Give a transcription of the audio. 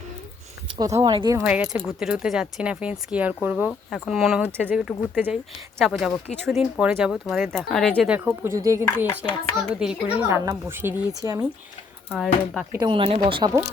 কোথাও অনেকদিন হয়ে গেছে ঘুরতে টুরতে যাচ্ছি না ফ্রেন্ডস, কী আর করবো। এখন মনে হচ্ছে যে একটু ঘুরতে যাই, যাবো যাবো কিছুদিন পরে যাবো, তোমাদের দেখা। আর এই যে দেখো পুজো দিয়ে কিন্তু এসে এক সেকেন্ডও দেরি করিনি, রান্না বসিয়ে দিয়েছি আমি, আর বাকিটা উনানে বসাবো।